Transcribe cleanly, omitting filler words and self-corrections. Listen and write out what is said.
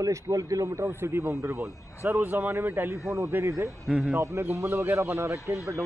Is 12 kilometre of city boundary wall. Sir, उस जमाने में टेलीफोन होते नहीं थे, तो अपने गुम्बद वगैरह बना रखे, इन पर।